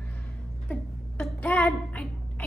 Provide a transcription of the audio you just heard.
But Dad, I